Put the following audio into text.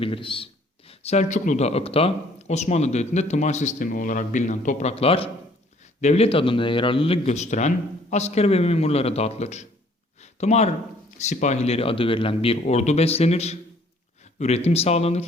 Selçuklu'da ıkta, Osmanlı Devleti'nde tımar sistemi olarak bilinen topraklar, devlet adına yararlılık gösteren asker ve memurlara dağıtılır. Tımar sipahileri adı verilen bir ordu beslenir, üretim sağlanır.